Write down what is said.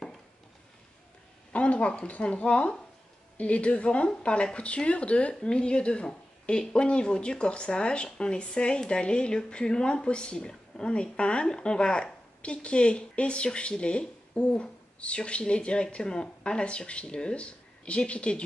Endroit contre endroit, les devants par la couture de milieu devant. Et au niveau du corsage, on essaye d'aller le plus loin possible. On épingle, on va piquer et surfiler ou surfiler directement à la surfileuse. J'ai piqué du